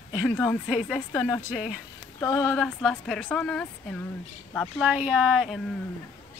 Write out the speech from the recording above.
Entonces esta noche todas las personas en la playa, en